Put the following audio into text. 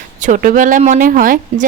ছোটবেলায় মনে হয় যে।